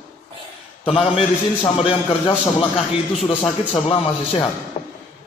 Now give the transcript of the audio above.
Tenaga medis ini sama dengan kerja sebelah kaki itu sudah sakit, sebelah masih sehat.